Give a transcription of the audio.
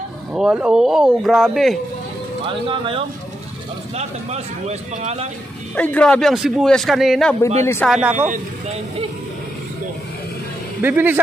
Oo, grabe. Mahal nga ngayon. Halos lahat nagmahal, sibuyas pa nga lang. Ay, grabe ang sibuyas kanina. Bibili sana ako. 90. Bibili.